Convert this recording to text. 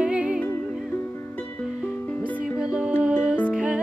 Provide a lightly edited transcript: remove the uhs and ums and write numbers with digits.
Pussy willows.